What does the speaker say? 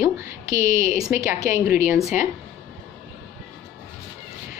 हूँ कि इसमें क्या क्या इंग्रेडिएंट्स हैं।